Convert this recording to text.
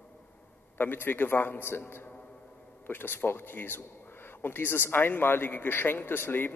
Damit wir gewarnt sind durch das Wort Jesu. Und dieses einmalige Geschenk des Lebens.